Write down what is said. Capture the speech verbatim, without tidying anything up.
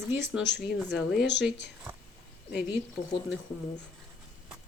Звісно ж, він залежить від погодних умов.